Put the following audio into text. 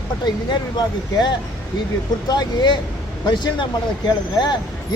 Engineer ವಿಭಾಗಕ್ಕೆ ಈ ಕುರಿತಾಗಿ ಪರಿಶೀಲನೆ ಮಾಡೋದಕ್ಕೆ ಕೇಳಿದ್ರೆ.